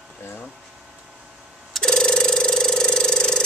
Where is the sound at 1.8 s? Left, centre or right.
Centre.